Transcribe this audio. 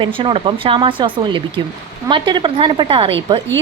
പെൻഷനോടൊപ്പം ക്ഷാമാശ്വാസവും ലഭിക്കും. മറ്റൊരു പ്രധാനപ്പെട്ട അറിയിപ്പ്, ഈ